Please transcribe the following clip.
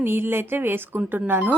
నీళ్ళైతే వేసుకుంటున్నాను.